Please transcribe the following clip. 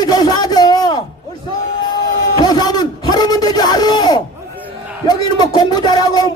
조사하죠. 조사하면 하루면 되죠, 하루. 여기는 뭐 공부 잘하고.